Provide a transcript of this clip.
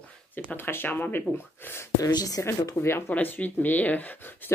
C'est pas très cher, moi, mais bon. J'essaierai d'en trouver un pour la suite, mais je